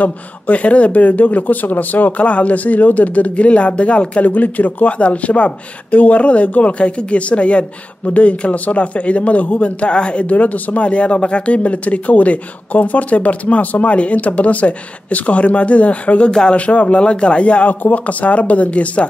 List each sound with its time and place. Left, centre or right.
0.0 s speech: left
2.2 s speech: left
10.3 s speech: left
16.3 s speech: centre
16.5 s speech: left